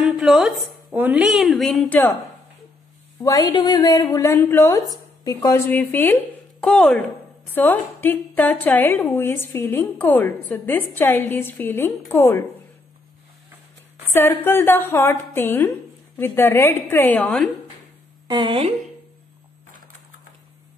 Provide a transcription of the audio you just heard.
Clothes only in winter. Why do we wear woolen clothes? Because we feel cold. So tick the child who is feeling cold. So this child is feeling cold. Circle the hot thing with the red crayon and